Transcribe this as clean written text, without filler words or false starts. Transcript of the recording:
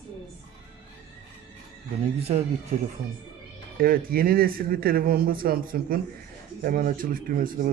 Bu ne güzel bir telefon. Evet, yeni nesil bir telefon bu Samsung'un. Hemen açılış düğmesine.